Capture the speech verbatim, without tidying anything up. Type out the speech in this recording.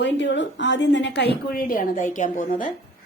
പോയിന്റുകൾ ആദ്യം തന്നെ കൈക്കുഴിയുടെയാണ് തയ്ക്കാൻ പോകുന്നത്.